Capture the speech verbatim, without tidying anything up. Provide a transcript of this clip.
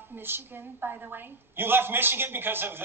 Michigan, by the way. You left Michigan because of